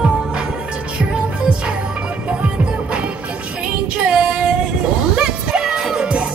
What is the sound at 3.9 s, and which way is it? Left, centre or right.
Female singing, centre.